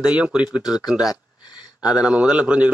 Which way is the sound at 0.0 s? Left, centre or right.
Centre.